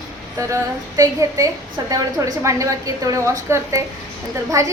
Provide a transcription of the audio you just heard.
तर ते घेते. सध्या वेळी थोडेसे भांडे बाकी आहेत, तेवढे वॉश करते, नंतर भाजी.